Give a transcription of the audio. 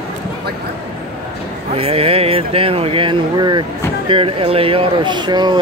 Hey, hey, hey, it's Dano again. We're here at LA Auto Show.